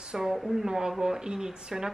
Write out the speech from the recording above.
Un nuovo inizio, una